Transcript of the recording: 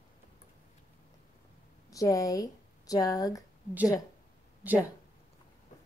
J, jug, J, J.